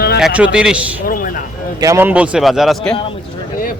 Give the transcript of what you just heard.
130। কেমন বলছে বাজার আজকে?